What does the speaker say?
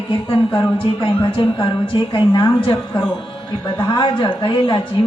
કીર્તન કરો, જે કાંઈ ભજન કરો, જે કાંઈ નામ જપ કરો, એ બધા જ ગયેલા જીવ.